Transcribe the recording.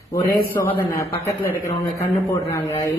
ஒரே சோதனை, பக்கத்துல இருக்கிறவங்க கண்ணு போடுறாங்க.